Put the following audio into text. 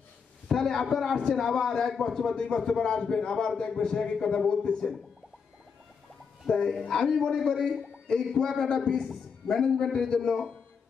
তাহলে আপনারা আসছেন, আবার 1 বছর বা 2 বছর পর আসবেন, আবার দেখবেন সে একই কথা বলতেছেন। তাই আমি মনে করি এই কুয়াকাটা বিচ ম্যানেজমেন্টের জন্য।